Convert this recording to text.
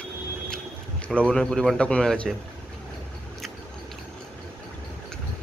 লবণের পরিমাণটা কমে গেছে।